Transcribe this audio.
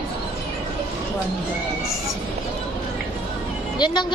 One guys. Yan lang.